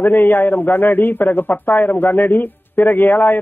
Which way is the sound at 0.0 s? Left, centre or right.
Left.